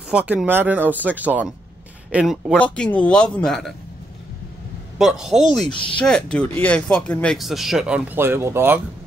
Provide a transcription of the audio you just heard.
Fucking Madden 06 on. And I fucking love Madden. But holy shit, dude, EA fucking makes this shit unplayable, dog.